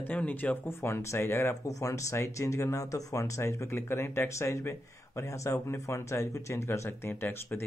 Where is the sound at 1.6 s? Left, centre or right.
Left.